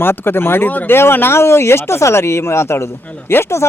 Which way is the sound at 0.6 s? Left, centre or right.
Left.